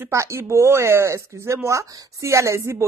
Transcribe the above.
Pas Ibo, excusez-moi s'il y a les Ibo.